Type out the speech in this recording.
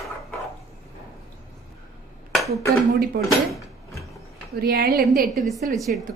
Cooker மூடி போட்டு ஒரு 7லேருந்து 8 விசில் வச்சு எடுத்து.